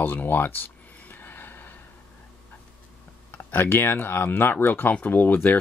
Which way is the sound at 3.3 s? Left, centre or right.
Left.